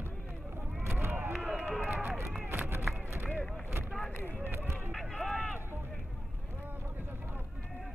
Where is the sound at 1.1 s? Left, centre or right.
Right.